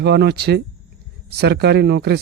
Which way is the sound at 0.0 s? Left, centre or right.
Right.